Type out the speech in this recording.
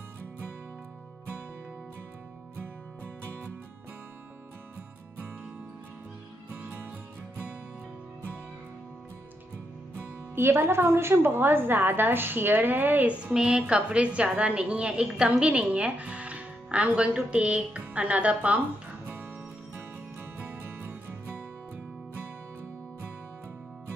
ये वाला फाउंडेशन बहुत ज़्यादा शीयर है, इसमें कवरेज ज़्यादा नहीं है, एकदम भी नहीं है। I am going to take another pump.